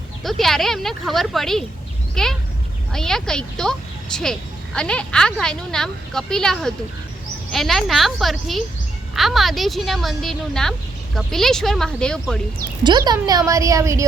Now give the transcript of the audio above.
તો ત્યારે એમને ખબર પડી કે અહીંયા કંઈક તો છે અને આ ગાયનું નામ કપિલા હતું. એના નામ પરથી આ મહાદેવજીના મંદિરનું નામ કપિલેશ્વર મહાદેવ પડ્યું. જો તમને અમારી આ વિડીયો